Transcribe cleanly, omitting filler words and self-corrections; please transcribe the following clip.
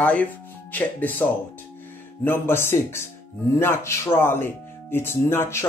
Check this out. Number 6, naturally. It's natural.